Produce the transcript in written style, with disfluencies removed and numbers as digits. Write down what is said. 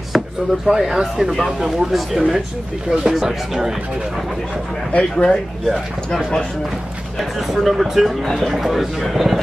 So they're probably asking about the ordinance dimensions because you're. Hey, Greg. Yeah. Got a question. Answers for number 2?